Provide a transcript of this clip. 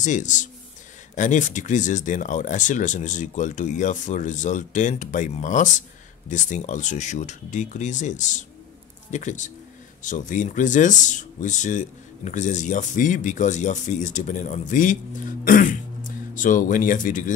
And if decreases, then our acceleration is equal to F resultant by mass. This thing also should decrease. So V increases, which increases FV, because FV is dependent on V. So when FV decreases,